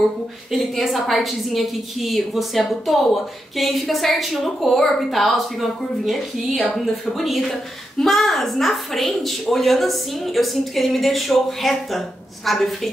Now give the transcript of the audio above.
Ele tem essa partezinha aqui que você abotoa, que aí fica certinho no corpo e tal, fica uma curvinha aqui, a bunda fica bonita. Mas na frente, olhando assim, eu sinto que ele me deixou reta, sabe? Eu fiquei